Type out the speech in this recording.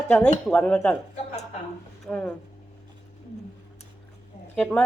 จากในสวนว่าซั่น กับผักปัง เก็บมา